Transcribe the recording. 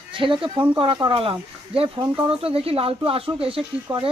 ছেলেকে ফোন করালাম যে ফোন করো তো দেখি লালটু আসুক, এসে কি করে।